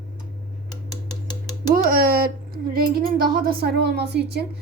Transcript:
Bu renginin daha da sarı olması için.